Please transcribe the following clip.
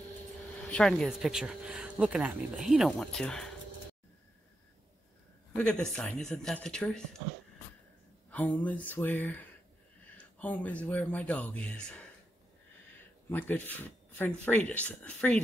I'm trying to get his picture looking at me, but he don't want to. Look at this sign. Isn't that the truth? Home is where my dog is. My good friend Frida.